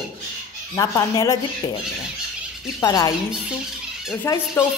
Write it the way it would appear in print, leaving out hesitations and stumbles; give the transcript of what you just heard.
na panela de pedra. E para isso, eu já estou